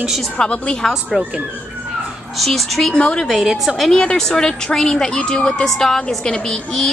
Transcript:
She's probably housebroken. She's treat motivated, so any other sort of training that you do with this dog is going to be